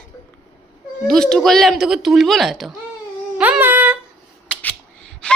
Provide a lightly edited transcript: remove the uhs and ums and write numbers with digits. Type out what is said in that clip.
দুষ্টু করলে আমি তোকে তুলবো না তো। মাম্মা।